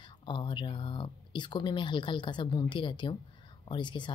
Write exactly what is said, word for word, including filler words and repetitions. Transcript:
और इसको भी मैं हल्का हल्का सा भूनती रहती हूँ और इसके साथ।